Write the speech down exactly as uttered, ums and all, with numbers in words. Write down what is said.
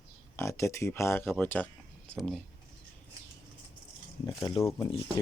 อาจจะถือพาก็บ่จักซุมนี้ แล้วก็ลูกมันอีก.